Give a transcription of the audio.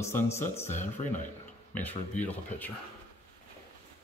The sun sets every night. Makes for a beautiful picture.